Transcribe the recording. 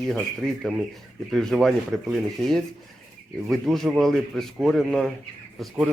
Гастритами і при вживанні перепелиних яєць видужували прискорено.